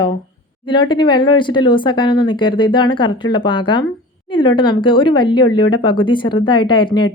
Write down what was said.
ഇതിലോട്ട് ഇനി വെള്ളം ഒഴിച്ചിട്ട് ലൂസാക്കാനൊന്നും നിൽക്കരുത്. ഇതാണ് കറക്റ്റുള്ള പാകം. ഇനി ഇതിലോട്ട് നമുക്ക് ഒരു വലിയ ഉള്ളിയുടെ പകുതി ചെറുതായിട്ട് അരിഞ്ഞിട്ട്.